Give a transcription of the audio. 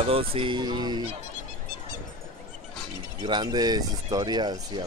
Y grandes historias y.